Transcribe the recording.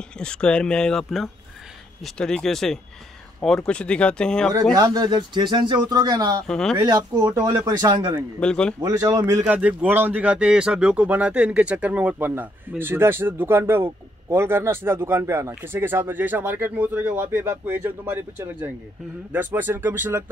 Square में आएगा अपना इस तरीके से। और कुछ दिखाते हैं आपको। और ध्यान रहे, जब स्टेशन से उतरोगे ना पहले आपको ऑटो वाले परेशान करेंगे। बिल्कुल। बोले चलो मिल का देख गोडाउन दिखाते, ये सब बेवकूफ बनाते, इनके चक्कर में मत पड़ना। सीधा सीधा दुकान पे कॉल करना, सीधा दुकान पे आना। किसी के साथ में जैसा मार्केट में उतरोगे वहाँ पे आपको एजेंट तुम्हारे पीछे लग जाएंगे, 10% कमीशन लगता।